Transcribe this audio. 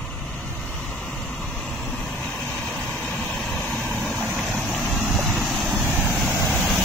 (no speech)